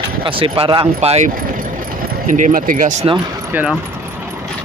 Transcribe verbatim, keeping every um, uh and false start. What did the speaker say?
Kasi para ang pipe hindi matigas, no? You know?